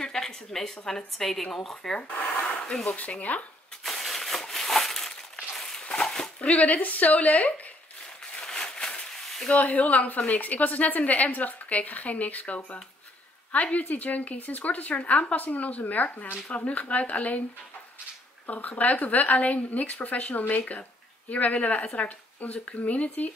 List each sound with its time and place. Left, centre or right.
0.0 s a woman's voice: centre
2.9 s speech: left
3.8 s crushing: centre
5.9 s dog: centre
6.4 s a woman's voice: left
8.3 s a sound: centre
9.5 s a woman's voice: left
18.5 s a woman's voice: left